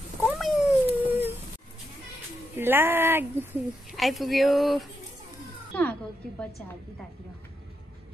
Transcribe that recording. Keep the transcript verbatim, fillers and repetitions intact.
ल आइपुग्यो। कहाँको के बच्चाहरू उतातिर।